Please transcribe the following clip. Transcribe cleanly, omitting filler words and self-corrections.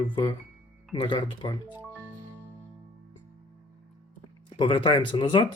На карту пам'яті. Повертаємося назад.